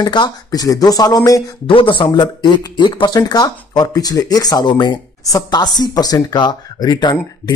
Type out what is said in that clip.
का, पिछले 2 सालों में 2.11% का और पिछले एक सालों में 87% का रिटर्न।